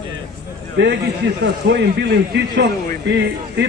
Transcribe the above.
Begić sa svojim Bilim Čičom i Stipe.